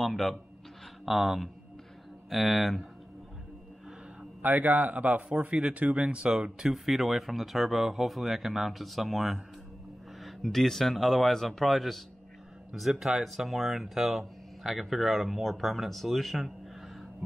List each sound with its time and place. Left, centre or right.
0.0 s speech: centre
4.4 s speech: right
4.9 s speech: right
6.3 s speech: centre
13.0 s speech: centre